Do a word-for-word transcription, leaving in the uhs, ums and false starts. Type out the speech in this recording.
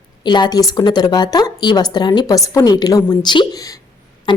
ఇలా తీసుకున్న తరువాత ఈ వస్త్రాన్ని పసుపు నీటిలో ముంచి.